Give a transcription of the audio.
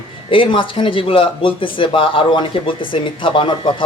এর মাঝখানে যেগুলো বলতেছে বা আরও অনেকে বলতেছে মিথ্যা বানোয়াট কথা।